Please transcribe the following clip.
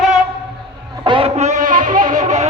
Scorpio.